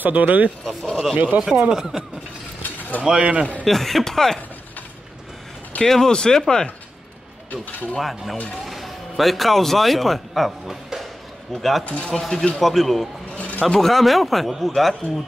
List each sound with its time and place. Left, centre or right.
0.0 s speech: right
0.7 s speech: centre
1.1 s speech: right
1.4 s speech: centre
3.0 s speech: right
3.6 s speech: centre
5.8 s speech: centre
8.0 s a man's voice: centre
11.8 s speech: left
12.1 s speech: centre
13.4 s music: left
13.7 s speech: centre